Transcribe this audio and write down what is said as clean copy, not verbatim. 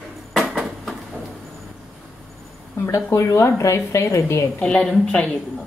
നമ്മുടെ കൊഴുവ dry fry ready ആയി. എല്ലാവരും ട്രൈ ചെയ്ത് നോക്കും.